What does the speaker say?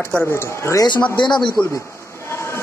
कर बेटे, रेस मत देना बिल्कुल भी।